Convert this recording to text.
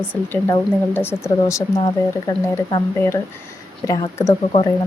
Result ഉണ്ടാവും. നിങ്ങളുടെ ശത്രുദോഷം, നാവേറ്, കണ്ണേറ്, കമ്പേറ്, പ്രാക്ക് ഇതൊക്കെ കുറയണം.